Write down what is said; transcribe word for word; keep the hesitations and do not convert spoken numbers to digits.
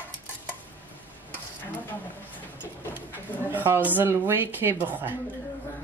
Xazil wê kê bixwe.